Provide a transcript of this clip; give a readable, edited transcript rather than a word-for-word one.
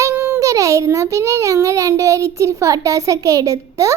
ഭയങ്കരമായിരുന്നു. പിന്നെ ഞങ്ങൾ രണ്ടുപേരും ഇച്ചിരി ഫോട്ടോസൊക്കെ എടുത്തു.